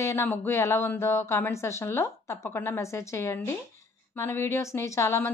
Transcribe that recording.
నా ముగ్గు ఎలా ఉందో కామెంట్ సెక్షన్లో తప్పకుండా మెసేజ్ చేయండి. మన వీడియోస్ని చాలామంది.